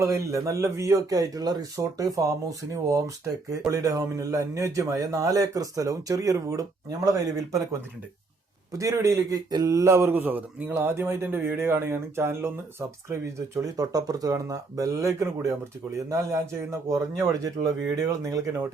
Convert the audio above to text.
കയ്യിലില്ല നല്ല വ്യൂ ഒക്കെ ആയിട്ടുള്ള റിസോർട്ട്, ഫാം ഹൗസിന്, ഹോം സ്റ്റേക്ക്, ഹോളിഡേ ഹോമിനെല്ലാം അനുയോജ്യമായ 4 ഏക്കർ സ്ഥലവും ചെറിയൊരു വീടും നമ്മളെ കയ്യിൽ വിൽപ്പനക്ക് വന്നിട്ടുണ്ട്. പുതിയൊരു വീഡിയോയിലേക്ക് എല്ലാവർക്കും സ്വാഗതം. നിങ്ങൾ ആദ്യമായിട്ട് എന്റെ വീഡിയോ കാണുകയാണെങ്കിൽ ചാനലൊന്ന് സബ്സ്ക്രൈബ് ചെയ്ത് വെച്ചോളി. തൊട്ടപ്പുറത്ത് കാണുന്ന ബെല്ലൈക്കൺ കൂടി അമർത്തിക്കോളി. എന്നാൽ ഞാൻ ചെയ്യുന്ന കുറഞ്ഞ ബഡ്ജറ്റുള്ള വീഡിയോകൾ നിങ്ങൾക്ക്.